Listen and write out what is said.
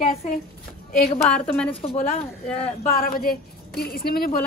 कैसे? एक बार तो मैंने इसको बोला 12 बजे कि इसने मुझे बोला।